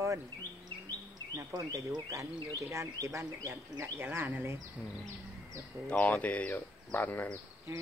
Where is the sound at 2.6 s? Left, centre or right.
Right.